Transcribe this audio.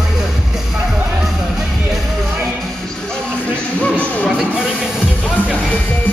Get back on that GS machine. I think.